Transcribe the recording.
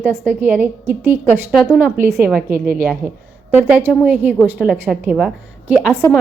असतं की याने किती कष्टातून आपली सेवा केलेली आहे. तर त्याच्यामुळे ही गोष्ट लक्षात ठेवा की असं.